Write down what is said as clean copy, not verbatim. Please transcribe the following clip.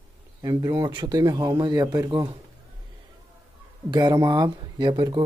اَمہِ برونٛٹھ چھُو تۄہہِ مےٚ ہوومُت، یَپٲرۍ گوٚو گرم آب، یَپٲرۍ گوٚو۔